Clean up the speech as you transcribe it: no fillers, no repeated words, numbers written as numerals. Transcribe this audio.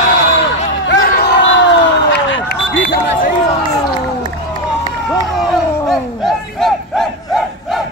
Grita mais aí!